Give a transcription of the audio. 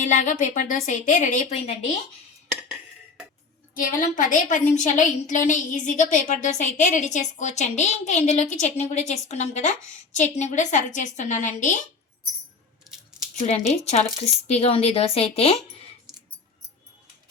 ఇలాగా పేపర్ దోశ అయితే రెడీ అయిపోయిందండి. కేవలం 10 నిమిషాల్లో ఇంట్లోనే ఈజీగా పేపర్ దోశ అయితే రెడీ చేసుకోవచ్చండి. ఇంకా ఇందులోకి చట్నీ కూడా చేసుకున్నాం కదా, చట్నీ కూడా సర్వ్ చేస్తున్నానండి. చూడండి, చాలా క్రిస్పీగా ఉంది దోశ అయితే.